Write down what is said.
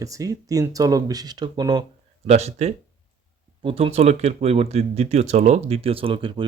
তিন চলক বিশিষ্ট কোনো রাশিতে প্রথম চলকের পরিবর্তে দ্বিতীয় চলক, দ্বিতীয় চলকের।